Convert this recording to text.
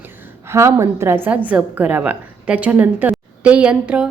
हा मंत्राचा जप करावा. त्याच्यानंतर ते यंत्र.